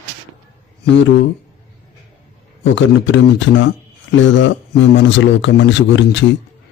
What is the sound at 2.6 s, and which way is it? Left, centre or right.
Speech, left.